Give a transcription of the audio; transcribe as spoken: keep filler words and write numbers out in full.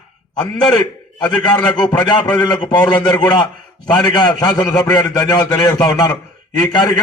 అందరి అధికారులకు, ప్రజాప్రతినిధులకు, పౌరులందరూ కూడా స్థానిక శాసనసభ్యులు గారికి ధన్యవాదాలు తెలియజేస్తా ఉన్నాను. ఈ కార్యక్రమం.